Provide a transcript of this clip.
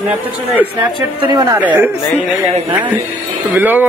Snapchat तो नहीं बना रहे? नहीं नहीं, तो ब्लॉग।